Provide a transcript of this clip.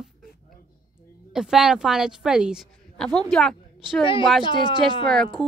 A fan of Five Nights at Freddy's. I hope y'all should watch this just for a cool.